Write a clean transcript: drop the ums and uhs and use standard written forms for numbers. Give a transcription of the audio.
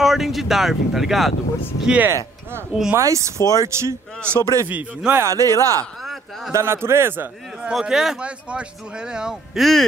Ordem de Darwin, tá ligado? Que é o mais forte sobrevive. Não é a lei lá? Ah, tá. Da natureza? Isso. Qual que é? O mais forte, do Rei Leão.